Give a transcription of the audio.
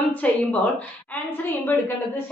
ചെയ്യുമ്പോൾ ആൻസർ ചെയ്യുമ്പോൾ എടുക്കേണ്ടത്.